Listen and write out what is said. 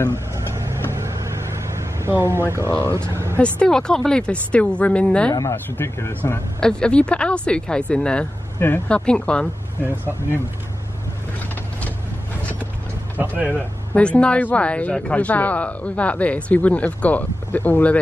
Oh my god. There's still, I can't believe there's still room in there. Yeah, I know, it's ridiculous, isn't it? Have you put our suitcase in there? Yeah. Our pink one? Yeah, it's up the end. It's up there, there. There's no way without this we wouldn't have got all of